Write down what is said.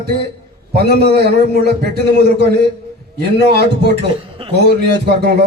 1983లో పెట్టింది మొదలుకొని ఎన్నో ఆటుపోట్లు కోవూరు నియోజకవర్గంలో.